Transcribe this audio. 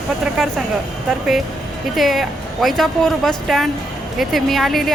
पत्रकार संघतर्फे इथे Vaijapur bus stand येथे मी आलेली.